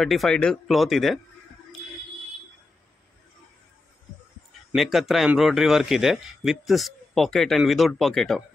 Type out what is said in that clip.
Certified cloth ಇದೆ. Neck ಹತ್ರ embroidery work ಇದೆ, with pocket and without pocket.